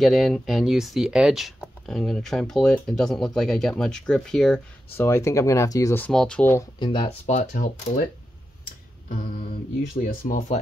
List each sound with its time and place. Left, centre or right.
0.0 s speech: centre
6.8 s speech: centre
9.9 s speech: left